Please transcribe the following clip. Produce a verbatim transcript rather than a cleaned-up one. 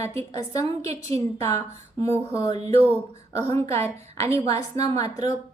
असंख्य चिंता, मोह, लोभ, अहंकार आणि वासना मात्र.